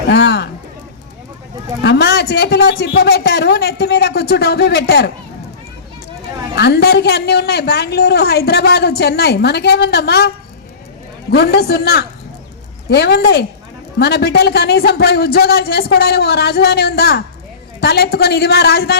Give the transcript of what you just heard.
అమ్మా చేతిలో చిప్ప పెట్టారు, నెత్తి మీద కుచ్చు టోపీ పెట్టారు. అందరికీ అన్ని ఉన్నాయి, బెంగళూరు, హైదరాబాదు, చెన్నై. మనకేముందమ్మా? గుండు సున్నా. ఏముంది? మన బిడ్డలు కనీసం పోయి ఉద్యోగాలు చేసుకోవడానికి ఒక రాజధాని ఉందా? తలెత్తుకొని ఇది మా రాజధాని.